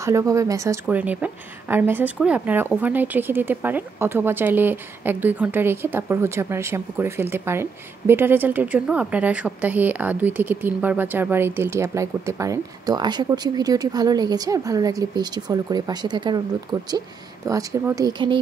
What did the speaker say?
ভালোভাবে ম্যাসাজ করে নেবেন। আর ম্যাসাজ করে আপনারা ওভারনাইট রেখে দিতে পারেন, অথবা চাইলে 1-2 ঘন্টা রেখে তারপর হচ্ছে আপনারা শ্যাম্পু করে ফেলতে পারেন। বেটার রেজাল্টের জন্য আপনারা সপ্তাহে 2 থেকে 3 বার বা 4 বার এই তেলটি অ্যাপ্লাই করতে পারেন। তো আশা করছি ভিডিওটি ভালো লেগেছে, আর ভালো লাগলে পেজটি ফলো করে পাশে থাকার অনুরোধ করছি। তো আজকের মতো এখানেই।